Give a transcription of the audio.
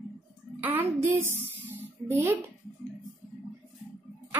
And this bead.